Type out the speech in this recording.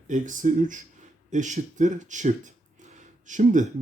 Eksi 3 eşittir çift. Şimdi